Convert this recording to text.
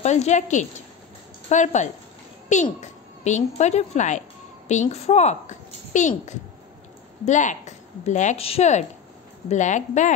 Purple jacket, purple. Pink, pink butterfly, pink frock, pink. Black, black shirt, black bag.